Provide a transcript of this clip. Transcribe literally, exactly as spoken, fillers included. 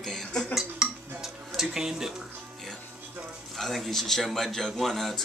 Can. Toucan Dipper. Yeah. I think you should show Mud Jug one how it's